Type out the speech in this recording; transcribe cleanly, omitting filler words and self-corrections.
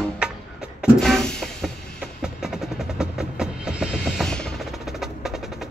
(no speech)